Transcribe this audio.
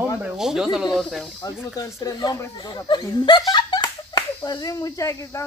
Nombre, vos. Yo solo dos tengo. Algunos tienen tres nombres y dos apellidos. Pues sí, muchacha que está.